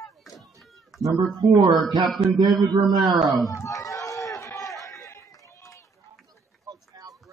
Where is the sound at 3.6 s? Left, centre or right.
Left.